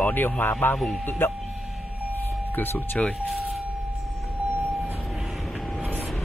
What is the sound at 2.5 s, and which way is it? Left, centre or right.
Speech, left.